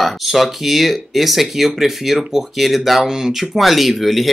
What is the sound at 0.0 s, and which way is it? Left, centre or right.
Speech, centre.